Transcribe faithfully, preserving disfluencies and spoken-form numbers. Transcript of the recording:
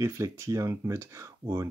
Reflektierend mit und